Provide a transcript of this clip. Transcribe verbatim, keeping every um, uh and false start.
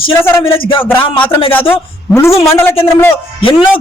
శిలాసారం village గ్రామం మాత్రమే కాదు, ములుగు మండల కేంద్రంలో ఎన్నో.